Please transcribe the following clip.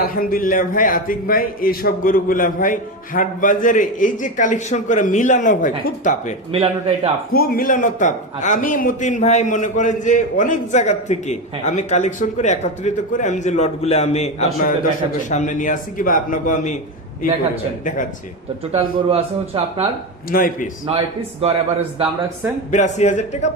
আলহামদুলিল্লাহ ভাই, আতিক ভাই, এইসব গরুগুলা ভাই হাট বাজারে এই যে কালেকশন করে মিলানো ভাই খুব তাপের। মিলানোটাই টাফ। খুব মিলানো তাপ। আমি মতিন ভাই মনে করেন যে অনেক জায়গা থেকে আমি কালেকশন করে একত্রিত করে আমি যে লটগুলো আমি আপনার দর্শকের সামনে নিয়ে আসি কিংবা আপনাকেও আমি দেখাচ্ছেন। দেখাচ্ছি। তো টোটাল গরু আছে হচ্ছে আপনার 9 পিস। 9 পিস, গড় এভারেজ দাম রাখছেন 82,000 টাকা।